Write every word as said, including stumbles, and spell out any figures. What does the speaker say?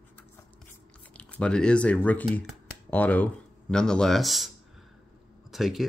But it is a rookie auto nonetheless. I'll take it.